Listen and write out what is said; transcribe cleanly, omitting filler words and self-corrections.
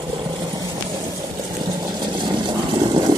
(no speech)